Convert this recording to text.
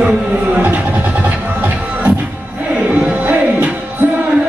Hey, hey.